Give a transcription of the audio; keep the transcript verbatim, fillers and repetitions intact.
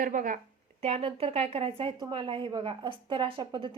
तर बघा, त्यानंतर काय करायचं आहे तुम्हाला, हे बघा, अस्तर अशा पद्धतीने.